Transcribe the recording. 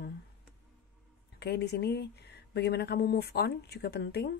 Oke, di sini bagaimana kamu move on juga penting.